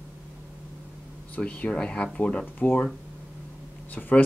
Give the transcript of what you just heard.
So here I have 4.4. So first